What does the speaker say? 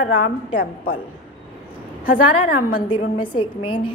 Ram temple, हजारा राम मंदिर उनमें से एक मेन।